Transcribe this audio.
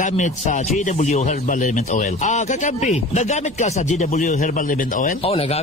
Gamit sa JW Herbal Element Oil. Kakampi, nagamit ka sa JW Herbal Element Oil? Oh,